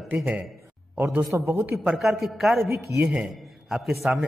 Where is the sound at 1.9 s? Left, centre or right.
Centre.